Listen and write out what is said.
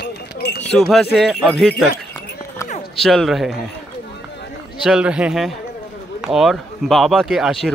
सुबह से अभी तक चल रहे हैं और बाबा के आशीर्वाद।